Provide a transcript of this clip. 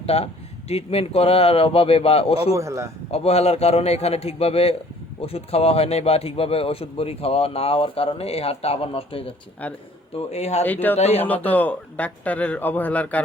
Treatment করার অভাবে বা ওষুধ অবহেলার কারণে এখানে ঠিকভাবে ওষুধ খাওয়া হয় নাই বা ঠিকভাবে ওষুধ বড়ি খাওয়া না হওয়ার কারণে এই হাড়টা আবার নষ্ট হয়ে যাচ্ছে। আর তো এই হাড় এইটাও তো মূলত ডাক্তারের অবহেলার কারণে।